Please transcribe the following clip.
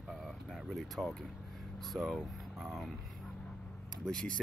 Not really talking. So, but she said.